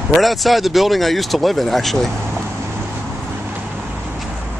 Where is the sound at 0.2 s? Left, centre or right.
Centre.